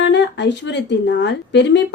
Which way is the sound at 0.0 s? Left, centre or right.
Left.